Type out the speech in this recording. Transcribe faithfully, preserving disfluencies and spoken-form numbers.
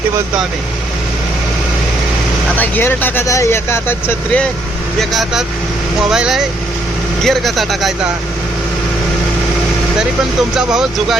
बोलतो आम्ही. आता घेर टाकायचा आहे, एका हातात छत्री आहे, एका हातात मोबाईल आहे, घेर कसा टाकायचा? तरी पण तुमचा भाऊ जुगाड.